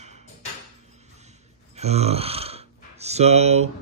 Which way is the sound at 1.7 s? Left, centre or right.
Right.